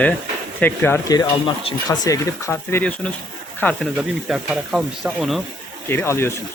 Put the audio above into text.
Tekrar geri almak için kasaya gidip kartı veriyorsunuz. Kartınızda bir miktar para kalmışsa onu geri alıyorsunuz.